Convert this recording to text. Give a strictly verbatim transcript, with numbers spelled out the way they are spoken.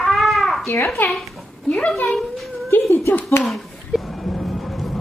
You're okay. You're okay. He's a tough boy.